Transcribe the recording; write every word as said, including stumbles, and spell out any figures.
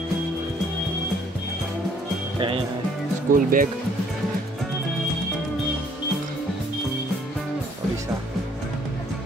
અહીંયા school bag, પૈસા.